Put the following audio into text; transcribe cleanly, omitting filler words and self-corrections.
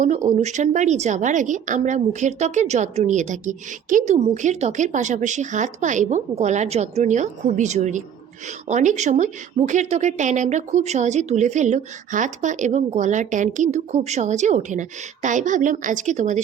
কোনো অনুষ্ঠান বাড়ি যাবার আগে আমরা মুখের ত্বকের যত্ন নিয়ে থাকি, কিন্তু মুখের ত্বকের পাশাপাশি হাত পা এবং গলার যত্ন নেওয়া খুবই জরুরি। অনেক সময় মুখের ত্বকের ট্যান আমরা খুব সহজে তুলে ফেললেও হাত পা এবং গলার ট্যান কিন্তু খুব সহজে ওঠে না। তাই ভাবলাম আজকে তোমাদের।